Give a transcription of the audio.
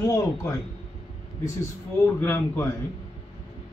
Small coin. This is 4 gram coin.